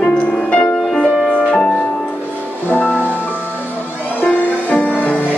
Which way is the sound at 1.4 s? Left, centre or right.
Centre.